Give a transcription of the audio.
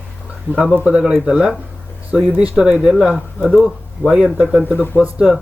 ನಾಮಪದಗಳೈತಲ್ಲ, so Yudhishthira ಇದೆಲ್ಲ, ಅದು Y ಅಂತಕ್ಕಂಥದ್ದು ಫಸ್ಟ್.